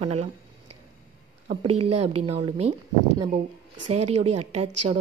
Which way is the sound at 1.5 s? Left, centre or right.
Right.